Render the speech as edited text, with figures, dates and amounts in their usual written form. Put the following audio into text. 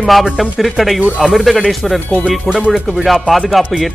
மாவட்டம் திருக்கடையூர் அமிர்தகடேஸ்வரர் கோவில் குடமுழுக்கு விழா பாதுகாப்பு.